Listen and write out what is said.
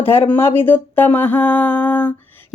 ధర్మవిదుత్తమః.